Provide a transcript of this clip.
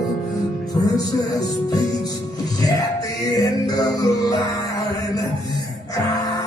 Princess Peach at the end of the line.